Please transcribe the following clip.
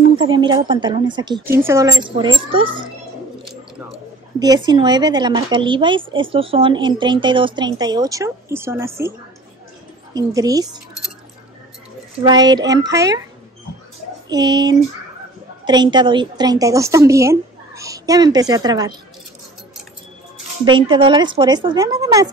Nunca había mirado pantalones aquí. 15 dólares por estos. 19 de la marca Levi's. Estos son en 32, 38 y son así, en gris. Riot Empire en 32, 32 también. Ya me empecé a trabar. 20 dólares por estos. Vean nada más.